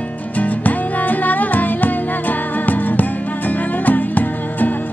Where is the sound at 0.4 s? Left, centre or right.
Left.